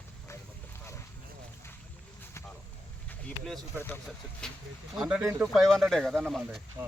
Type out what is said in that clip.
ఈ ప్లేస్ పెడితే ఒకసారి చెప్తాను. 100 into 500 కదా అన్న మనది.